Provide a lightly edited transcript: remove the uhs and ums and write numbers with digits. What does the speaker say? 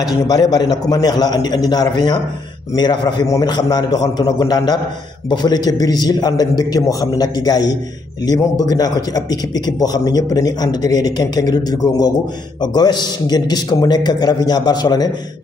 Ci ñu bare bari nag, ku ma neex la andi naa Rafinha mi raf-rafi, moom it xam naa ne doxantu na gundaandaat ba fële ca Brésil, ànd ak mbégte moo xam ne nag gars yi lii moom bëgg naa ko ci ab équipe boo xam ne ñëpp dañuy ànd di ree di kenkeng. Rodrygo ngoogu Goes ngeen gis ko mu nekk ak Rafinha Barcelone.